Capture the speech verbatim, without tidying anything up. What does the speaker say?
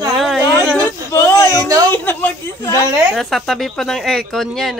Ay, Good boy! Umiinom mag-isa. Galing. Nasa tabi pa ng aircon yan.